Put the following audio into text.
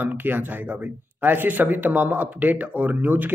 किया जाएगा भाई। ऐसी सभी तमाम अपडेट और न्यूज के।